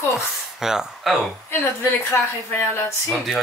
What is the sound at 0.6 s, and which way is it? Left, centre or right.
Speech, centre.